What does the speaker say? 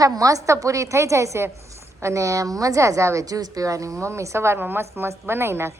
મસ્ત પૂરી થઈ જાય છે અને મજા જ આવે જ્યુસ પીવાની. મમ્મી સવારમાં મસ્ત મસ્ત બનાવી નાખે.